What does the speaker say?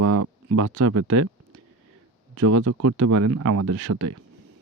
বা বাচ্চা পেতে যোগাযোগ করতে পারেন আমাদের সাথে।